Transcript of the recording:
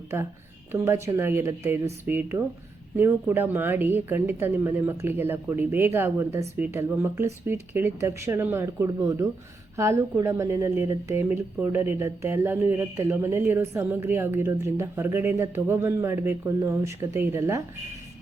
ತುಂಬ ಚೆನ್ನಾಗಿರುತ್ತೆ ಇದು ಸ್ವೀಟು. ನೀವು ಕೂಡ ಮಾಡಿ, ಖಂಡಿತ ನಿಮ್ಮ ಮನೆ ಮಕ್ಕಳಿಗೆಲ್ಲ ಕೊಡಿ. ಬೇಗ ಆಗುವಂಥ ಸ್ವೀಟ್ ಅಲ್ವಾ? ಮಕ್ಕಳು ಸ್ವೀಟ್ ಕೇಳಿದ ತಕ್ಷಣ ಮಾಡಿಕೊಡ್ಬೋದು. ಹಾಲು ಕೂಡ ಮನೆಯಲ್ಲಿರುತ್ತೆ, ಮಿಲ್ಕ್ ಪೌಡರ್ ಇರುತ್ತೆ, ಎಲ್ಲನೂ ಇರುತ್ತಲ್ವ? ಮನೇಲಿರೋ ಸಾಮಗ್ರಿ ಆಗಿರೋದ್ರಿಂದ ಹೊರಗಡೆಯಿಂದ ತೊಗೊಬಂದು ಮಾಡಬೇಕು ಅನ್ನೋ ಅವಶ್ಯಕತೆ ಇರಲ್ಲ.